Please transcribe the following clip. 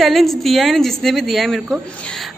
Challenge दिया है ना, जिसने भी दिया है मेरे को।